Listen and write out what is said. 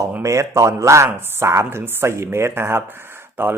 2 เมตร ตอนล่าง 3-4 เมตรนะครับ ตอน